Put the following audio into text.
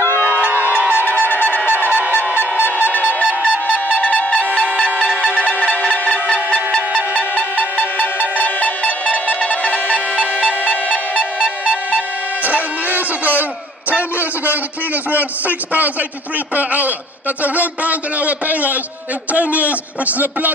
10 years ago, the cleaners were on £6.83 per hour. That's a £1 an hour pay rise in 10 years, which is a bloody